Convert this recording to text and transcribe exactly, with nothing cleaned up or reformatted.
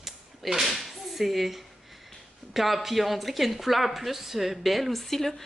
Euh, c'est... Puis, puis on dirait qu'il y a une couleur plus euh, belle aussi, là.